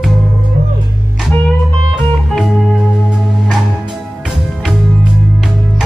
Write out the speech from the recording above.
(no speech)